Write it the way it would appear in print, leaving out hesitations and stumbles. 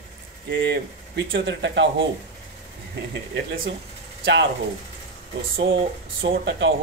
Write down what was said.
કે 75% હોવું એટલે શું? 4 હોવું. તો 100%.